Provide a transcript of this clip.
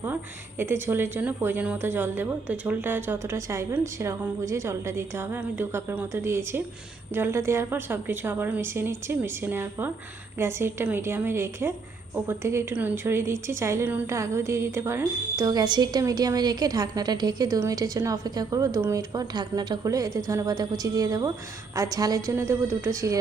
পর এতে ঝোলের জন্য প্রয়োজন মতো জল দেবো। তো ঝোলটা যতটা চাইবেন সেরকম বুঝে জলটা দিতে হবে। আমি 2 কাপের মতো দিয়েছি। জলটা দেওয়ার পর সব কিছু আবারও মিশিয়ে নিচ্ছি। মিশিয়ে নেওয়ার পর গ্যাসের হিটটা মিডিয়ামে রেখে ওপর থেকে একটু নুন ছড়িয়ে দিচ্ছি। চাইলে নুনটা আগেও দিয়ে দিতে পারেন। তো গ্যাসের হিটটা মিডিয়ামে রেখে ঢাকনাটা ঢেকে 2 মিনিটের জন্য অপেক্ষা করবো। 2 মিনিট পর ঢাকনাটা খুলে এতে ধনেপাতা কুচি দিয়ে দেবো। আর ঝালের জন্য দেবো দুটো চিড়ে।